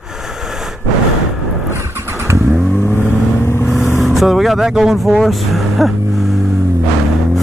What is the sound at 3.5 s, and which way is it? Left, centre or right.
Vehicle, left.